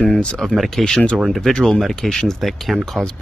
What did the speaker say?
Of medications or individual medications that can cause